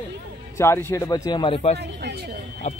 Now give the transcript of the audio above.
4 ही shade बचे हैं हमारे पास। अच्छा। आप।